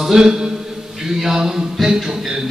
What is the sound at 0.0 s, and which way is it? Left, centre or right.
A man's voice, centre.